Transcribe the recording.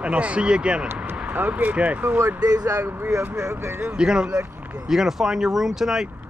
And I'll see you again. Okay. Okay. What days I can be up here? Okay, this is lucky day. You're going to find your room tonight?